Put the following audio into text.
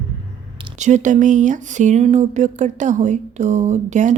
જો તમે અહીંયા સીણનો ઉપયોગ કરતા હોય તો ધ્યાન.